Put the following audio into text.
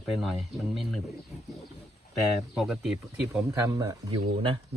ไปหน่อยมันไม่หนึบ แต่ปกติที่ผมทำอ่ะอยู่นะ